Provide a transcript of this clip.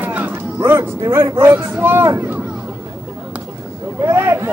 Brooks, be ready, Brooks. One. Go get it.